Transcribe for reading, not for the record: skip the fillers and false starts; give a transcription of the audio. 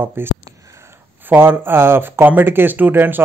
Office. For COMEDK students.